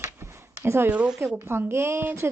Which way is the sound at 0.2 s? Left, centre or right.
Right.